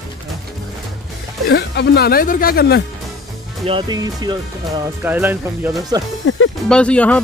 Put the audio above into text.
अब नहाना इधर क्या करना है? Yeah, I think you see the skyline from the other side. बस यहाँ।